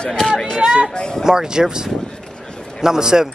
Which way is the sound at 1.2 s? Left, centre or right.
Centre.